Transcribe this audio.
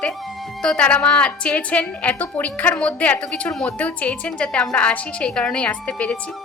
তো তারা মা চেয়েছেন, এত পরীক্ষার মধ্যে এত কিছুর মধ্যেও চেয়েছেন যাতে আমরা আসি, সেই কারণেই আসতে পেরেছি।